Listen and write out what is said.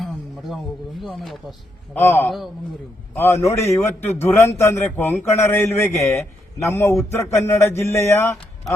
ಮಡ್ಗಾಂವ್ ಹೋಗೋದೊಂದು, ಆಮೇಲೆ ವಾಪಸ್ ಮಂಗಳೂರಿಗೆ ಹೋಗೋದು. ನೋಡಿ, ಇವತ್ತು ದುರಂತ ಅಂದ್ರೆ ಕೊಂಕಣ ರೈಲ್ವೆಗೆ ನಮ್ಮ ಉತ್ತರ ಕನ್ನಡ ಜಿಲ್ಲೆಯ.